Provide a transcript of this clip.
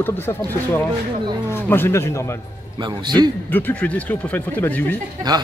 Au top de sa forme ce soir. Hein. Moi j'aime bien Junior Normal. Bah moi aussi. Depuis que je lui ai dit est-ce qu'on peut faire une photo, il m'a dit oui. Ah.